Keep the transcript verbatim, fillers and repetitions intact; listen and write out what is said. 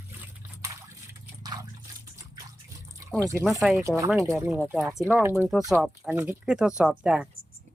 เราก็สิมาใส่กะละมังแบบนี้ล่ะจ้า สิลองเบิ่งทดสอบ อันนี้คือทดสอบจ้า